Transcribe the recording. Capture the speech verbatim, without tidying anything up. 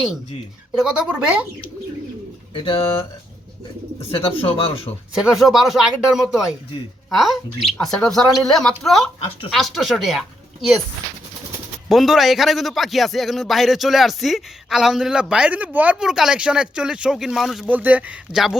জি। এটা কত পড়বে? এটা সেট আপ সহ বারোশো। সেটা সহ বারোশো, আগেরটার মতো হয়। জি। হ্যাঁ। জি। আর সেট আপ ছাড়া নিলে মাত্র আটশো। আটশো টাকা। ইয়েস। বন্ধুরা, এখানে কিন্তু পাখি আছে, এখন কিন্তু বাইরে চলে আসছি। আলহামদুলিল্লাহ, বাইরে কিন্তু ভরপুর কালেকশন। অ্যাকচুয়ালি শৌখিন মানুষ বলতে যা।